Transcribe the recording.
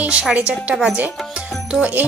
4:30 বাজে। তো এই